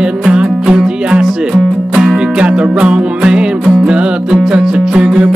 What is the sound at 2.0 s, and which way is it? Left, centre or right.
Music, centre.